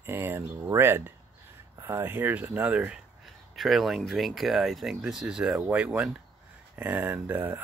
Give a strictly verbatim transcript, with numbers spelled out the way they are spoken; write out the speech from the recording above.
And red. Uh, here's another trailing vinca. I think this is a white one, and uh,